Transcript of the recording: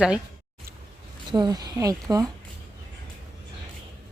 যাই। তো এই তো।